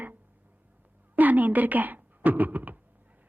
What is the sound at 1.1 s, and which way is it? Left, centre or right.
A woman's voice, right.